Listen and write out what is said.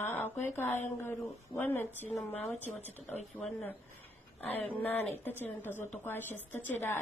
Akwai kayan gado. Wannan ce nan ma wacce ta ɗauki wannan Nana, ita ce nan ta zo ta kwashe su, ta ce da.